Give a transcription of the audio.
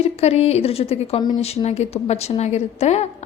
ಕರಿ ಇದ್ರ ಜೊತೆಗೆ ಕಾಂಬಿನೇಷನ್ ಆಗಿ ತುಂಬ ಚೆನ್ನಾಗಿರುತ್ತೆ.